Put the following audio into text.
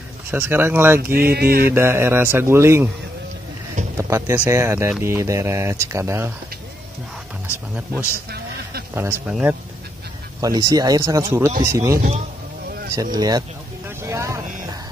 Saya sekarang lagi di daerah Saguling. Tepatnya saya ada di daerah Cikadal. Panas banget bos, panas banget. Kondisi air sangat surut di sini. Bisa dilihat.